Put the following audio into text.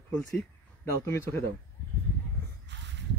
খুলছি, দাও তুমি চোখে দাও।